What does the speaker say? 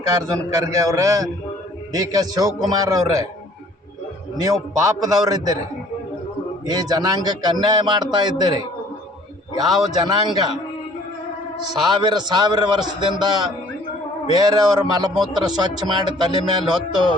ಮಲ್ಲಿಕಾರ್ಜುನ್ ಖರ್ಗೆ ಅವರೇ, DK Shivakumar ಅವರೇ, ನೀವು ಪಾಪದವರಿದ್ದೀರಿ. ಈ ಜನಾಂಗಕ್ಕೆ ಅನ್ಯಾಯ ಮಾಡ್ತಾ ಇದ್ದೀರಿ. ಯಾವ ಜನಾಂಗ ಸಾವಿರ ಸಾವಿರ ವರ್ಷದಿಂದ ಬೇರೆಯವರ ಮಲಮೂತ್ರ ಸ್ವಚ್ಛ ಮಾಡಿ ತಲೆ ಮೇಲೆ ಹೊತ್ತು.